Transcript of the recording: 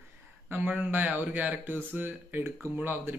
നമ്മളുണ്ടായ ആ ഒരു ക്യാരക്ടേഴ്സ് എടുക്കുമ്പോഴും.